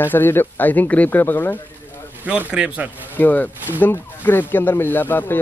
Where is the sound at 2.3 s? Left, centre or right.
Centre.